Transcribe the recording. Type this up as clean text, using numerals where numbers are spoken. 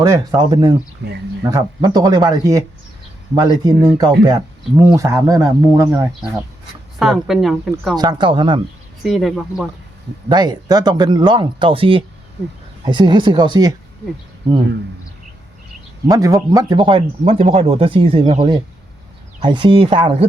เด้เสาเป็นหนึ่ง แม่น นะครับ มันตรงกับเลขบ้านเลขที่ บ้านเลขที่ 198 หมู่ 3 เด้อนะ หมู่นำยังไงนะครับ ช้างเป็นหยัง เป็นเก้า ช้างเก้าเท่านั้น สี่ได้บ่ บ่ ได้ แต่ต้องเป็นร่อง 94 ให้ซื้อคือซื้อ 94 มันสิบ่ค่อยโดดแต่สี่ซื้อแม่นพอลี่ ให้สี่ช้างน่ะคือ